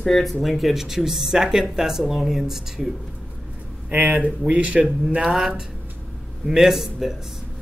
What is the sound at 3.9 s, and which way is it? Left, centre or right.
Speech, right.